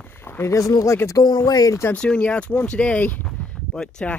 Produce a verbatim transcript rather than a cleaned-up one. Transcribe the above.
And it doesn't look like it's going away anytime soon. Yeah, it's warm today, but uh,